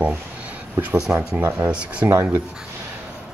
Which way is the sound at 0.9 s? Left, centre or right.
Centre.